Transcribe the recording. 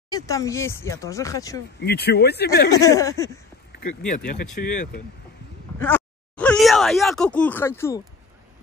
Там есть, я тоже хочу. Ничего себе! Нет, я хочу и это. Охуела, я какую хочу.